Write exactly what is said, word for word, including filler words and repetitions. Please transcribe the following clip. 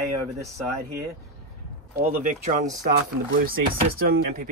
Over this side here, all the Victron stuff and the Blue Sea system, M P P.